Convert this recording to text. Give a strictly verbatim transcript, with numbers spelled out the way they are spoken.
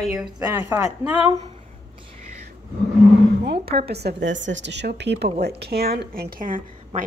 You. Then I thought, no. The whole purpose of this is to show people what can and can might.